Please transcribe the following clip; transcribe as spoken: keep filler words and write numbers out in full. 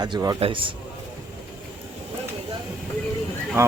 આ જુઓ ગાઈસ. હા.